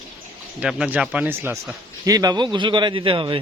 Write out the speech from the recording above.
এটা আপনার জাপানিজ লাসা। কি বাবু, গোসল করাই দিতে হবে।